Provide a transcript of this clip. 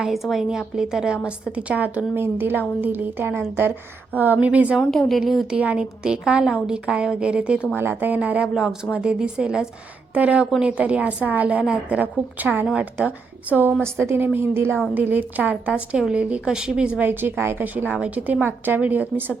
आहेच वहिनी आपली, तर मस्त तिच्या हातून मेहंदी लावून दिली. त्यानंतर मी भिजवून ठेवलेली होती आणि ते का लावली काय वगैरे ते तुम्हाला आता येणाऱ्या ब्लॉग्समध्ये दिसेलच. तर कोणीतरी असं आलं ना तर खूप छान वाटतं. सो मस्त तिने मेहंदी लावून दिली, 4 तास ठेवलेली. कशी भिजवायची काय कशी लावायची ते मागच्या व्हिडिओत मी सगळं.